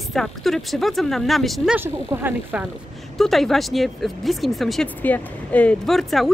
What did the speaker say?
Miejsca, które przywodzą nam na myśl naszych ukochanych fanów. Tutaj właśnie w bliskim sąsiedztwie dworca.